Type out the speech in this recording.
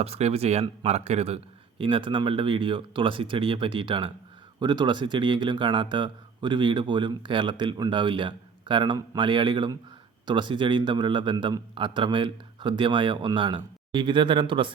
Subscribe ചെയ്യാൻ മറക്കരുത്. ഇന്നത്തെ നമ്മളുടെ വീഡിയോ തുളസിച്ചെടിയെ പറ്റിയിട്ടാണ്. ഒരു തുളസിച്ചെടിയെങ്കിലും കാണാത്ത ഒരു വീട് പോലും കേരളത്തിൽ ഉണ്ടാവില്ല. കാരണം മലയാളികളും തുളസിച്ചെടിയും തമ്മിലുള്ള ബന്ധം അത്രമേൽ ഹൃദ്യമായ ഒന്നാണ്. വിവിധ തരം തുളസി.